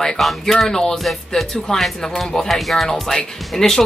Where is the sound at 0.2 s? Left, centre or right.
Centre.